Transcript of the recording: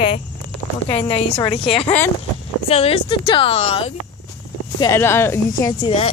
Okay, no, you sort of can. So there's the dog. Okay, you can't see that.